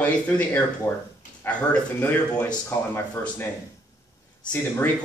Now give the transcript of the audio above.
Way through the airport, I heard a familiar voice calling my first name. See, the Marine